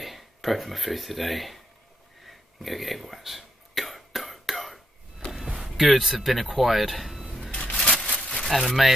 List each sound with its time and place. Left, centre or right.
0.0 s speech: centre
2.2 s throat clearing: centre
5.7 s speech: centre
7.5 s a sound: left
8.5 s speech: centre